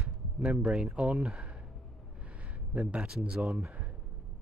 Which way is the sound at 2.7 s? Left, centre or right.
Right.